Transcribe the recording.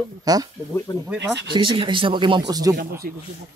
Ha? Mabuhi pa ni. Sige, sige. Ay, saba kay Ma'am si Job.